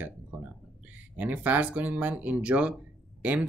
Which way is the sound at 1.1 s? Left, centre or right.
Right.